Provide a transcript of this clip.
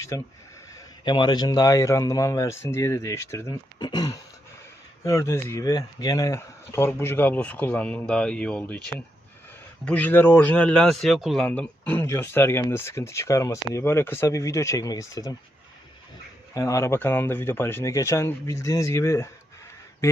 Hem aracım daha iyi randıman versin diye de değiştirdim. Gördüğünüz gibi gene tork buji kablosu kullandım daha iyi olduğu için. Bujileri orijinal Lancia kullandım. Göstergemde sıkıntı çıkarmasın diye. Böyle kısa bir video çekmek istedim. Yani araba kanalında video paylaşımı. Geçen bildiğiniz gibi.